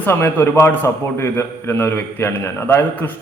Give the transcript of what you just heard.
സമയത്ത് ഒരുപാട് സപ്പോർട്ട് ചെയ്തിരുന്ന ഒരു വ്യക്തിയാണ് ഞാൻ. അതായത്